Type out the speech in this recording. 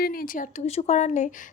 নিয়েছি, আর তো কিছু করার নেই।